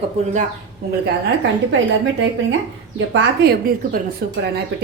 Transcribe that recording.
பொருள் தான் உங்களுக்கு. அதனால் கண்டிப்பாக எல்லாருமே ட்ரை பண்ணுங்கள். இங்கே பார்க்க எப்படி இருக்குது பாருங்கள், சூப்பராக. நான் இப்போ.